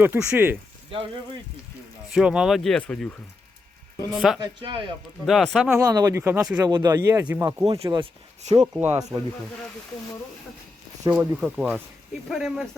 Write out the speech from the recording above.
Все, туши. Я вже виключив. Все, молодец, Вадюха. Воно накачає, а потім. Да, самое главное, Вадюха, у нас уже вода є, зима кончилась. Все класс, Вадюха. Заради того мороза. Все, Вадюха, класс. І перемерзла.